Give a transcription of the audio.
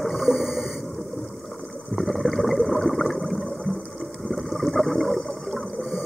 (no speech)